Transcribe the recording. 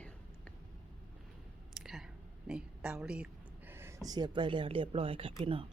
ค่ะ นี่เตารีด เสียบไว้แล้วเรียบร้อยค่ะพี่น้อง